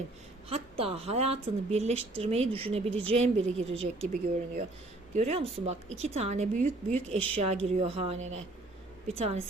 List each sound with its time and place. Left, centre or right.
0.4 s a woman's voice: right